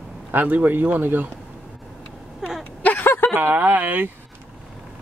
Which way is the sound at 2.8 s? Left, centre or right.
Left.